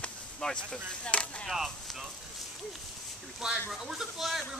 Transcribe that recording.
Nice pitch. That was an out. Flag. Where's the flag? We don't